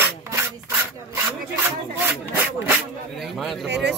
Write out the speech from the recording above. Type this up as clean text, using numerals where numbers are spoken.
Maestro, pero.